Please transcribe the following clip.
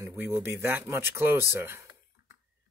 And we will be that much closer.